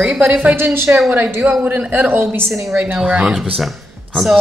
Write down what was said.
But if I didn't share what I do, I wouldn't at all be sitting right now where I am. 100%. So.